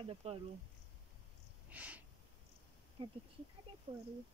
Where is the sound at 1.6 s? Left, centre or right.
Centre.